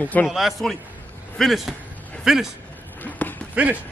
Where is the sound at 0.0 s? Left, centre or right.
Centre.